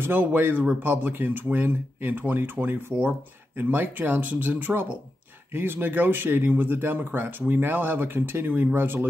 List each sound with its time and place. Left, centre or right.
0.0 s speech: right